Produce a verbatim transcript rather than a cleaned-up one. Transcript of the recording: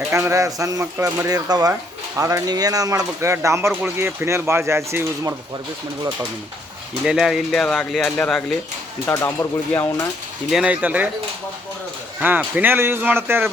ಯಾಕಂದ್ರೆ ಸಣ್ಣ ಮಕ್ಳು ಮರಿ ಇರ್ತಾವೆ. ಆದ್ರೆ ನೀವು ಏನಾರು ಮಾಡ್ಬೇಕು, ಡಾಂಬರ್ ಗುಳ್ಗೆ, ಫಿನೈಲ್ ಭಾಳ ಜಾಸ್ತಿ ಯೂಸ್ ಮಾಡ್ಬೇಕು. ಹೊರಬೀಸ್ ಮನೆಗಳು ಆಕಾವ ನಿಮ್ಗೆ. ಇಲ್ಲೆಲ್ಲ ಇಲ್ಲೇದಾಗಲಿ ಅಲ್ಲೇದಾಗಲಿ ಇಂಥ ಡಾಂಬರ್ ಗುಳ್ಗೆ ಅವನ್ನ ಇಲ್ಲೇನೈತಲ್ಲ ರೀ. ಹಾಂ, ಫಿನೈಲ್ ಯೂಸ್ ಮಾಡುತ್ತೆ.